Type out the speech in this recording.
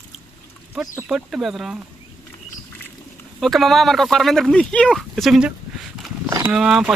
పట్టు పట్టు బెదరం. ఓకే మామ, మనకు ఒక కొరమైన దొరికింది. అయ్యో, చూపించు.